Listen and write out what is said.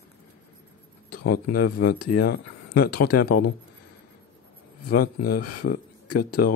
39, 21, non, 31, pardon, 29, 14.